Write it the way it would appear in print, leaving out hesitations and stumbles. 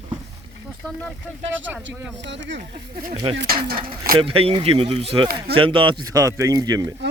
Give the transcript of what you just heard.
Bostanlar kölgeye var. Ben yemeyeceğim mi? Dur sonra. Sen dağıt dağıt, ben yemeyeceğim mi?